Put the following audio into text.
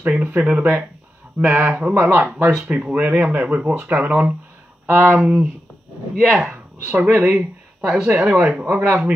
Been feeling a bit meh, like most people really, haven't it, with what's going on. Yeah, so really, that is it. Anyway, I'm going to have me